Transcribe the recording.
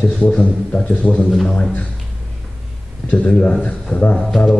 That just wasn't the night to do that. So that.